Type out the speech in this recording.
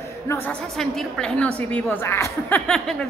Nos hace sentir plenos y vivos.